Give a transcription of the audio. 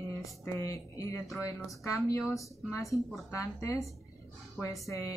Y dentro de los cambios más importantes, pues